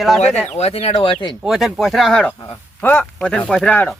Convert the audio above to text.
પેલા છે ને. ઓયથી હેડો, ઓયથી. ઓથન પોછરા હાડો. હા, ઓથન પોછરા હાડો.